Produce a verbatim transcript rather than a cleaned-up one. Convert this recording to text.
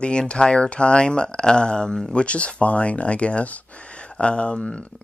The entire time, um, which is fine, I guess. Um,